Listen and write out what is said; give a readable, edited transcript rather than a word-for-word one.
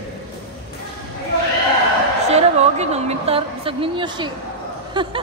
Siya ra ba gyud nang mintar bisag ninyo si.